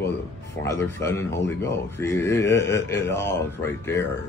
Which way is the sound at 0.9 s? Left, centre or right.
Centre.